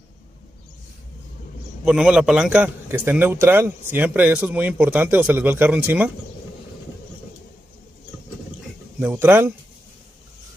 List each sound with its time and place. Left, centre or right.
1.9 s a man's voice: centre
9.0 s a man's voice: centre